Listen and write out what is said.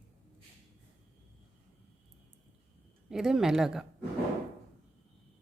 இது மிளகாய்.